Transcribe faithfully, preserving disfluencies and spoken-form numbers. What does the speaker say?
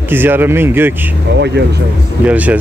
Sakkiz yarim ming go'k. Havo kelishamiz. Kelishadi.